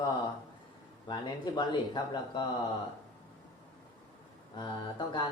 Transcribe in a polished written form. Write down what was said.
ก็ มาเน้นที่บอลลีกครับ แล้วก็ ต้องการ